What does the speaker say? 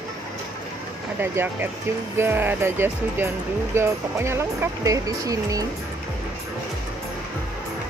Ada jaket juga, ada jas hujan juga, pokoknya lengkap deh di sini.